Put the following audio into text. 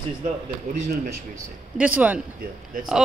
This is the original mesh we say. This one. Yeah, that's.